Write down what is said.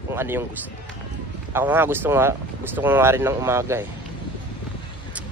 Kung ano yung gusto. Ako nga gusto ko nga rin ng umaga eh.